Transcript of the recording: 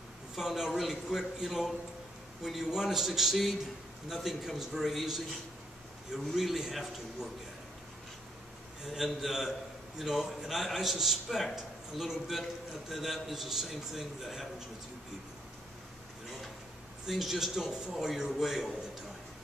We found out really quick, you know, when you want to succeed, nothing comes very easy. You really have to work at it. And you know, and I suspect a little bit that that is the same thing that happens with you people. You know, things just don't fall your way all the time.